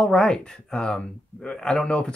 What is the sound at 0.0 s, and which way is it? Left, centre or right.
Speech, centre.